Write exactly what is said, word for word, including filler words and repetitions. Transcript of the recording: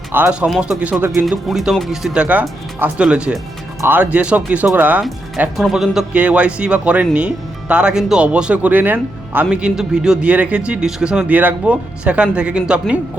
আর সমস্ত কৃষকদের কিন্তু কুড়িতম কিস্তির টাকা আসতে চলেছে। আর যেসব কৃষকরা এখনও পর্যন্ত কেওয়াইসি বা করেননি, তারা কিন্তু অবশ্যই করিয়ে নেন। আমি কিন্তু ভিডিও দিয়ে রেখেছি, ডিসক্রিপশনে দিয়ে রাখবো, সেখান থেকে কিন্তু আপনি।